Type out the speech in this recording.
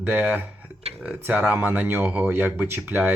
Де ця рама на нього якби чіпляється.